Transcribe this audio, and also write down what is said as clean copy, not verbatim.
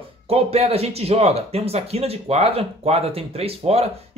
Qual pedra a gente joga? Temos a quina de quadra, quadra tem 3 fora.